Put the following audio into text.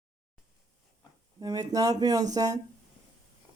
Mehmet, ne yapıyorsun sen?